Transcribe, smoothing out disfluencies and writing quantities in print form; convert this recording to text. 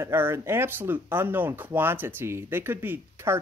Are an absolute unknown quantity. They could be